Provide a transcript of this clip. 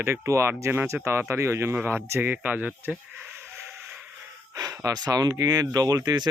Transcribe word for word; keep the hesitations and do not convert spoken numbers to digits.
এটা একটু আর্জেন্ট আছে তাড়াতাড়ি, ওই জন্য রাত জেগে কাজ হচ্ছে। আর সাউন্ড কিংয়ের ডবল তিরিশের।